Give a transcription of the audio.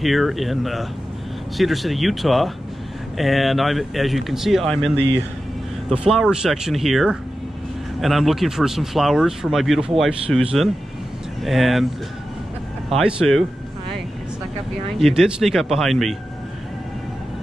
Here in Cedar City, Utah, and as you can see, I'm in the flower section here, and I'm looking for some flowers for my beautiful wife, Susan. And hi, Sue. Hi, I snuck up behind you. You did sneak up behind me.